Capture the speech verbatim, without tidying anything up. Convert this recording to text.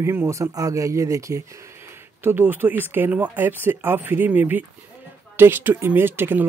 भी मोशन आ गया, ये देखिए। तो दोस्तों इस कैनवा ऐप से आप फ्री में भी text to image technology.